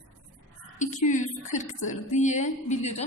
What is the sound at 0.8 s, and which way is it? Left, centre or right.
A woman's voice, left.